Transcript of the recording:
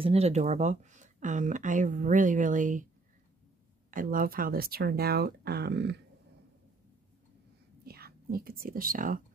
Isn't it adorable? I really, really, I love how this turned out. Yeah, you can see the shell.